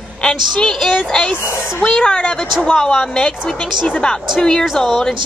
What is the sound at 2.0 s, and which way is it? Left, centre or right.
A woman's voice, centre.